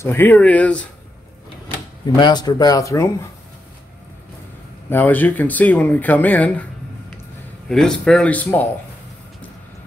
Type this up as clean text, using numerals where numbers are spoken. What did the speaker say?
So here is the master bathroom. Now, as you can see when we come in, it is fairly small.